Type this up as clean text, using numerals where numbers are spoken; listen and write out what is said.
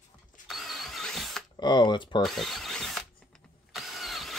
Oh, that's perfect.